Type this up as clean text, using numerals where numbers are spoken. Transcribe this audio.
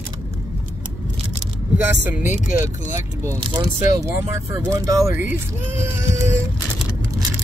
We got some NECA collectibles on sale at Walmart for $1 each. What?